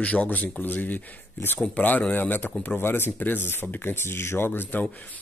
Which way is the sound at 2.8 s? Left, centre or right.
Left.